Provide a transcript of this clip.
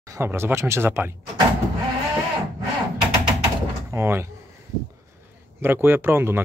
Dobra, zobaczmy, czy zapali. Oj. Brakuje prądu na